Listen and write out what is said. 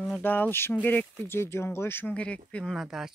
Муну да алышым керекпи же жөн коюшум керекпи? Мына да.